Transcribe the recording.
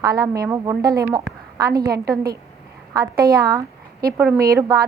అలా మేము ఉండలేము అని అంటుంది. అత్తయ్య, ఇప్పుడు మీరు బాధ.